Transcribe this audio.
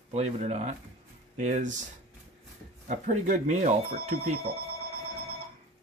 Believe it or not, is a pretty good meal for two people.